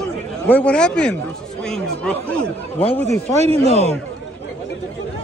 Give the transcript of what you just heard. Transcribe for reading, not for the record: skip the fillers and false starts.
Wait, what happened? Swings, bro. Why were they fighting though?